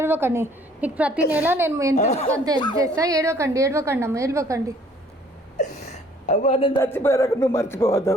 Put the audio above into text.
ఏడవకండి. నీకు ప్రతి నెల నేను ఎంత అంత హెల్ప్ చేస్తా. ఏడవకండి, ఏడవకండి అమ్మ, ఏడవకండి. అవ్వ, నేను చచ్చిపోయాక నువ్వు మర్చిపోవద్దు.